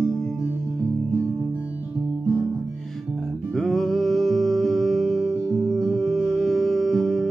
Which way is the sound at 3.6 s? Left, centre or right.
Centre.